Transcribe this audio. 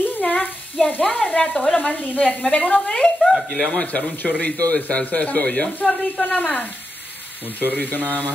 Y agarra todo lo más lindo. Y aquí me pego unos gritos. Aquí le vamos a echar un chorrito de salsa de soya. Un chorrito nada más. Un chorrito nada más.